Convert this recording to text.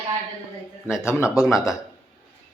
नाही, थांब ना, बघ ना आता.